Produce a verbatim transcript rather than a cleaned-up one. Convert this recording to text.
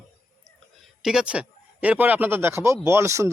ঠিক আছে? এরপরে আপনাদের দেখাবো বল সুন্দর।